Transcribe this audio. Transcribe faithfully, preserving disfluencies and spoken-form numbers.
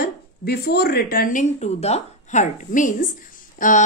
Before returning to the hut means.